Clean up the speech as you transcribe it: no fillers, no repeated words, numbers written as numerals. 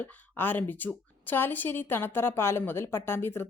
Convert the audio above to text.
ആരംഭിച്ചു. ചാലിശ്ശേരി തണത്തറ പാലം മുതൽ പട്ടാമ്പി.